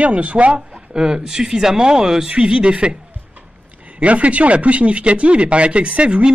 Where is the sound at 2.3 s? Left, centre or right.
Right.